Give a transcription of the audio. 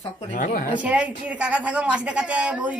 ওই সেলাই কি কাকা থাকো মাসিদের কাছে বই।